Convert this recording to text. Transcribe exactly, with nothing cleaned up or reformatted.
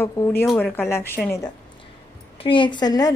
கூடிய ஒரு கலெக்ஷன் இது. த்ரீ எக்ஸ்எல்ல.